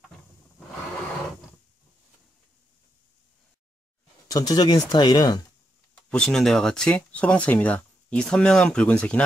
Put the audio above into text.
전체적인 스타일은 보시는 데와 같이 소방차입니다. 이 선명한 붉은색이나